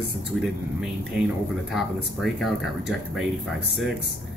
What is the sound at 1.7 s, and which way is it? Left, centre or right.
Speech, centre.